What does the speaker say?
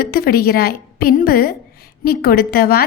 விடுகிறாய். பின்பு நீ கொடுத்த